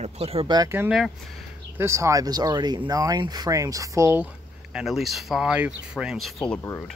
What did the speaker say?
I'm going to put her back in there. This hive is already 9 frames full and at least 5 frames full of brood.